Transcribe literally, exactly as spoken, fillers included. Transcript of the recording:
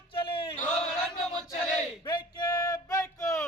ಮುಚ್ಚಲಿ. ಗೋಗಳನ್ನು ಮುಚ್ಚಲಿ. ಬೇಕೇ ಬೇಕು.